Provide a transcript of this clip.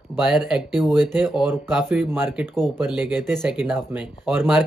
Buyer active हुए थे और काफ़ी मार्केट को ऊपर ले गए थे सेकंड हाफ में। और मार्केट।